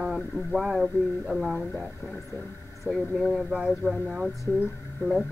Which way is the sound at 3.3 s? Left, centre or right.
Centre.